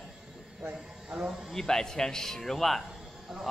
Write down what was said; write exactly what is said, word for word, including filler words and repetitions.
喂，Hello。一百千十万。